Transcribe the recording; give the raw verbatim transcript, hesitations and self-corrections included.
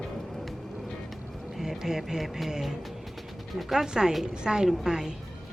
แผ่แผ่แผ่แผ่ แล้วก็ใส่ไส้ลงไป